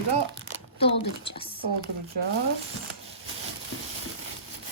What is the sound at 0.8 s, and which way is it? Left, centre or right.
Speech, centre.